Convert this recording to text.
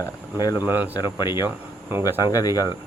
மேலும் மேலும் சிறப்படையும். உங்கள் சங்கதிகள்.